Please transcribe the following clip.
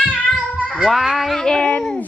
Y N.